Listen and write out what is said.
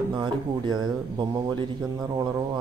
നാര് കൂടിയ, അതായത് ബൊമ്മ പോലെ ഇരിക്കുന്ന റോളറോ.